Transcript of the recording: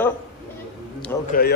Okay.